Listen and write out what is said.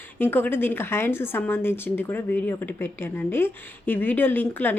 ఇంకొకటి దీనికి హ్యాండ్స్కి సంబంధించింది కూడా వీడియో ఒకటి పెట్టానండి. ఈ వీడియో లింకులు.